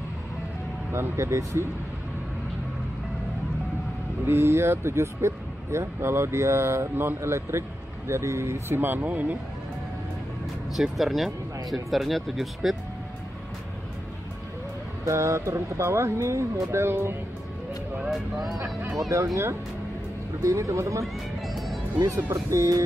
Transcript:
Ban Kedesi. Dia 7 speed ya, kalau dia non elektrik jadi Shimano ini. Shifternya 7 speed. Kita turun ke bawah, ini modelnya seperti ini teman-teman. Ini seperti